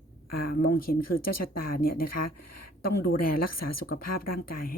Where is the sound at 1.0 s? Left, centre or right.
Left.